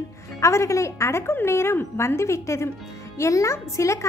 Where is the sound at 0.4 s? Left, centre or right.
Left.